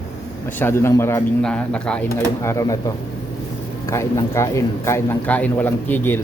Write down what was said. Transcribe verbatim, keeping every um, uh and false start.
Masyado nang maraming na nakain ngayong araw na to. Kain ng kain, kain ng kain, walang tigil.